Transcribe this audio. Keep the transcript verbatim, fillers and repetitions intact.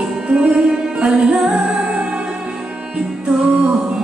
Ito'y alam ito.